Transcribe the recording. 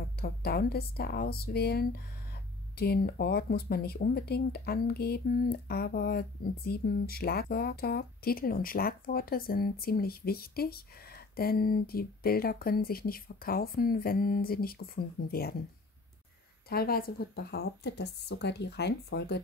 Dropdown-Liste auswählen. Den Ort muss man nicht unbedingt angeben, aber 7 Schlagwörter, Titel und Schlagworte sind ziemlich wichtig, denn die Bilder können sich nicht verkaufen, wenn sie nicht gefunden werden. Teilweise wird behauptet, dass sogar die Reihenfolge